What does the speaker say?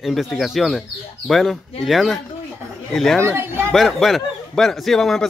Investigaciones. Bueno, Ileana. Ileana. Bueno, sí, vamos a empezar.